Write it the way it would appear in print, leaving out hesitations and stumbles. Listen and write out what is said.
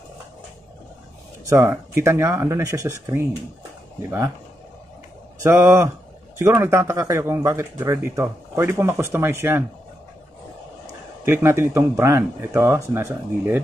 So, kita nyo, andun na siya sa screen. Di ba? So, siguro nagtataka kayo kung bakit red ito. Pwede po ma-customize yan. Click natin itong brand. Ito, sa nasa gilid.